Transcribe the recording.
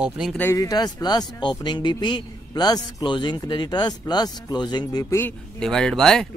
Opening creditors plus opening BP plus closing creditors plus closing BP divided by.